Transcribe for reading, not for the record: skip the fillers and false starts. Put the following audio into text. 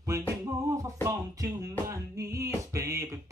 When you move, I fall to my knees, baby.